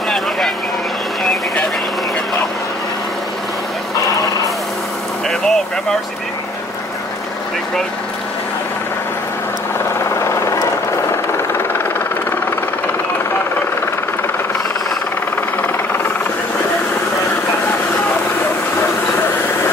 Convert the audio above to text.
Hey, Lowell, grab my RCD. Thanks, brother.